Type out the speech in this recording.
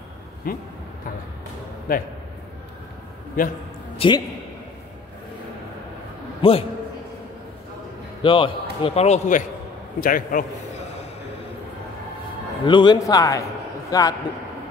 Thẳng này. Đây. Nhá. 9. 10. Rồi, người paro thu về. Không trái về, paro. Lùi bên phải, gạt bụng.